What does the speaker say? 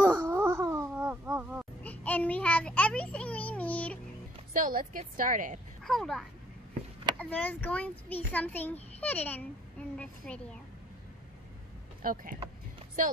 And we have everything we need. So let's get started. Hold on. There's going to be something hidden in this video. Okay. So